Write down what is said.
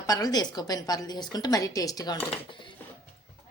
పర్వాలేదు వేసుకోకపోయినా పర్వాలేదు, వేసుకుంటే మరీ టేస్టీగా ఉంటుంది.